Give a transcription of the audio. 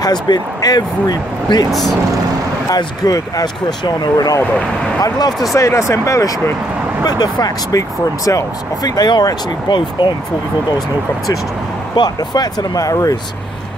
Has been every bit as good as Cristiano Ronaldo. I'd love to say that's embellishment, but the facts speak for themselves. I think they are actually both on 44 goals in all competitions. But the fact of the matter is,